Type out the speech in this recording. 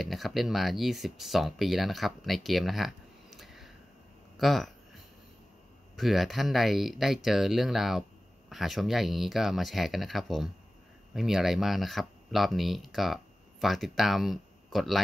นะครับเล่นมา 22 ปีแล้วนะครับในเกมนะฮะ ก็ เผื่อท่านใดได้เจอเรื่องราวหาชมยากอย่างนี้ก็มาแชร์กันนะครับผม ไม่มีอะไรมากนะครับรอบนี้ก็ฝากติดตามกดไลค์